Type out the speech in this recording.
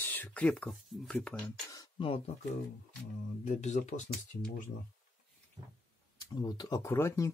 Крепко припаян. Но, однако, для безопасности можно вот аккуратненько.